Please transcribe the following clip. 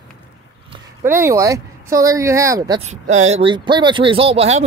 But anyway, so there you have it. That's pretty much the result what happened.